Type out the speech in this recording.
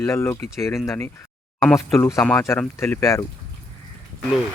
ఇళ్లలోకి చేరిందని గ్రామస్తులు సమాచారం తెలిపారు.